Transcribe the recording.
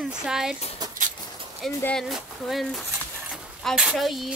Inside, and then when I'll show you.